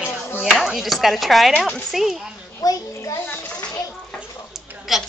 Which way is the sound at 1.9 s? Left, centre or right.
Centre.